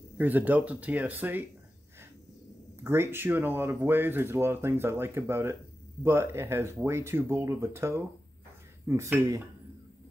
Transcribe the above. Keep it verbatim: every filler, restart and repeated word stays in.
Here's a Delta T S eight. Great shoe in a lot of ways. There's a lot of things I like about it, but it has way too bold of a toe. You can see